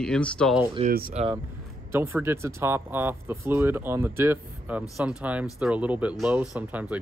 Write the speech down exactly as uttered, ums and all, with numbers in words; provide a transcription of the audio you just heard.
Install is, um, don't forget to top off the fluid on the diff. Um, sometimes they're a little bit low, sometimes they